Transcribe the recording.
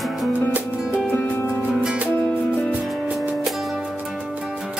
(no speech)